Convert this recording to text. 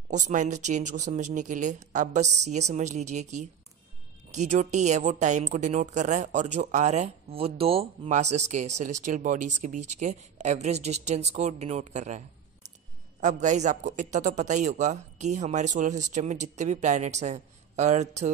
उस minor change को समझने के लिए आप बस ये समझ लीजिए कि जो टी है वो टाइम को डिनोट कर रहा है और जो आर है वो दो मासेस के सेलेस्टियल बॉडीज़ के बीच के एवरेज डिस्टेंस को डिनोट कर रहा है। अब गाइज आपको इतना तो पता ही होगा कि हमारे सोलर सिस्टम में जितने भी प्लैनेट्स हैं, अर्थ,